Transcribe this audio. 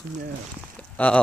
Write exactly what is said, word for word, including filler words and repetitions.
No. Uh-oh.